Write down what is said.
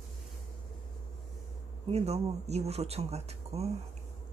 이게 너무 이불호청 같고.